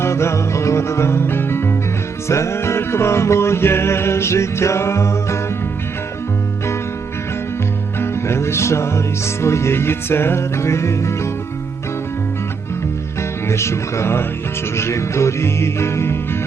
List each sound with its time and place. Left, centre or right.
0.0 s music: left
7.9 s music: left
13.5 s music: left